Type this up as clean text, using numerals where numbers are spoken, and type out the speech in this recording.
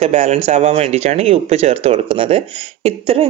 Balance ആവാൻ വേണ്ടിയിട്ടാണ് ഈ ഉപ്പ് ചേർത്ത് കൊടുക്കുന്നത്. ഇത്ര.